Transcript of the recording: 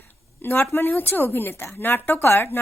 Not মানে হচ্ছে অভিনেতা, নাট্যকার।